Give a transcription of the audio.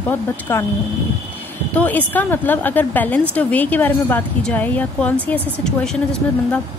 बहुत बचकानी होंगी। तो इसका मतलब अगर बैलेंस्ड वे के बारे में बात की जाए या कौन सी ऐसी सिचुएशन है जिसमें बंदा